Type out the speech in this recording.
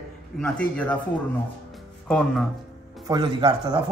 Una teglia da forno con foglio di carta da forno.